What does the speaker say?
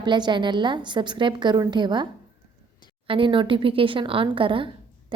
आपल्या चॅनलला सबस्क्राईब करून ठेवा आणि नोटिफिकेशन ऑन करा.